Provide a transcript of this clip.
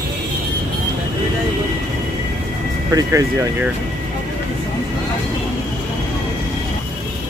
It's pretty crazy out here.